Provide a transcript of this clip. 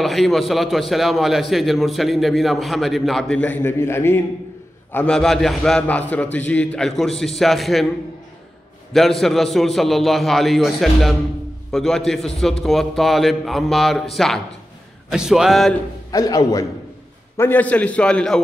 الرحيم، والصلاة والسلام على سيد المرسلين نبينا محمد بن عبد الله النبي الأمين. أما بعد يا أحباب، مع استراتيجية الكرسي الساخن، درس الرسول صلى الله عليه وسلم، قدوتي في الصدق والطالب عمار سعد. السؤال الأول، من يسأل السؤال الأول؟